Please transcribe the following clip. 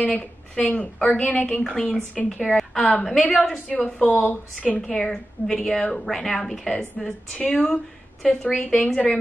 Organic and clean skincare. Maybe I'll just do a full skincare video right now because the 2 to 3 things that are in